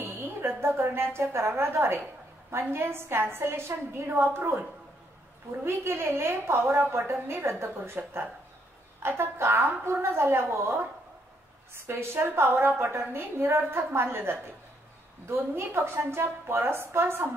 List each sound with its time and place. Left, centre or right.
0.0 s a woman's voice: right